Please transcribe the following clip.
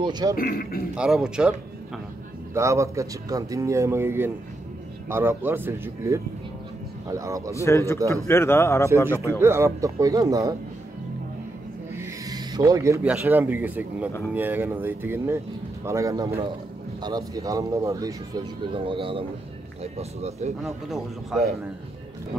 Очар, арап очар. Даъватгъа чыкъгъан, динни яйма гелген араплар, селжуклер. Гьали араплар да, селжук тюрклер да, араплар да. Селжук тюрклер, арап деп къойгъан да. Шолар гелип яшагъан бир гесек мунда, динни яягъанда да этегенде, къарагъанда муна арабский къаным да бар дей, шу селжуклерден къалгъан адам тайпасы заты. Муна бу да оьзю къарым.